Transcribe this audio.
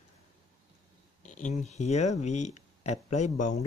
In here we apply boundary.